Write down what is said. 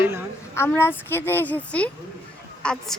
আমরা আজ খেতে এসেছি। আজ।